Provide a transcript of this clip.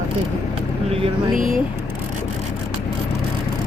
I think Lee. Lee.